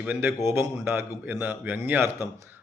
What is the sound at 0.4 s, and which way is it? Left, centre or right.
Speech, right.